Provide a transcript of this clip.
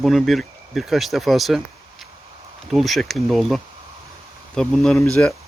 Bunun birkaç defası dolu şeklinde oldu. Tabi bunların bize